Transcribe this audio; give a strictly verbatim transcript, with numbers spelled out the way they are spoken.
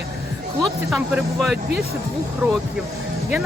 Хлопці там перебувають більше двох років. Є.